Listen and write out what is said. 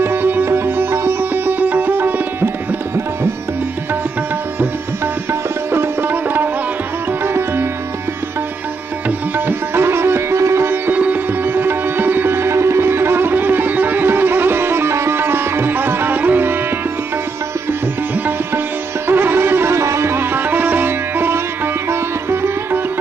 (no speech)